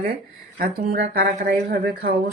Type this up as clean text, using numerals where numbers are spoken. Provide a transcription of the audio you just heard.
আর তোমরা কারা কারা এইভাবে খাও।